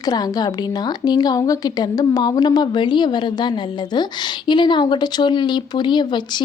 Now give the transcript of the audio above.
இருக்கிறாங்க அப்படின்னா நீங்கள் அவங்கக்கிட்டேருந்து மௌனமாக வெளியே வர்றது தான் நல்லது. இல்லைன்னா அவங்ககிட்ட சொல்லி புரிய வச்சு.